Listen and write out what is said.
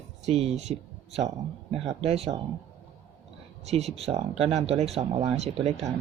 42 นะครับ ได้ 2 42 ก็นำตัวเลข 2 มาวางเฉดตัวเลขฐาน